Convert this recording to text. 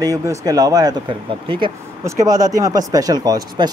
रही होगी, उसके अलावा है तो फिर अब ठीक है। उसके बाद आती है हमारे पास स्पेशल कॉस्ट।